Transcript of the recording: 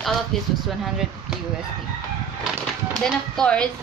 All of this was 150 USD. Then of course,